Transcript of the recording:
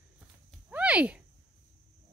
Hi.